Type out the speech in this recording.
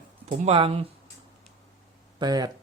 ผมวาง 8